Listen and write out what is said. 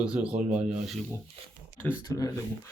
엑스레이 거의 많이 하시고 테스트를 해야 되고.